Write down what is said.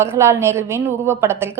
ஜவஹர்லால் நேருவின் உருவப்படத்திற்கு.